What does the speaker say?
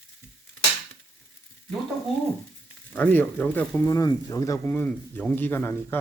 여기다고. 아니, 여기다 보면 연기가 나니까.